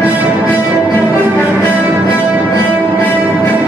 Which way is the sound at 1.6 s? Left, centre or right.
Centre.